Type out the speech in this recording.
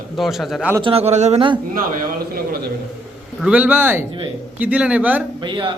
10,000। আলোচনা করা যাবে না? না ভাই, আলোচনা করা যাবে না। রুবেল ভাই, জি ভাই। কি দিলেন এবার? ভাইয়া।